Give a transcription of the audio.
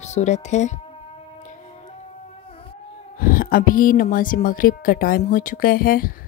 खूबसूरत है। अभी नमाज़ मगरिब का टाइम हो चुका है।